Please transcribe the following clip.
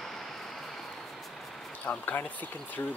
I'm kind of thinking through